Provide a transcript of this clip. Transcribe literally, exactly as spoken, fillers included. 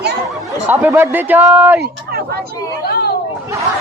Happy birthday, Choy!